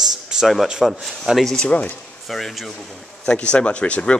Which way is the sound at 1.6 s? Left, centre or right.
Left.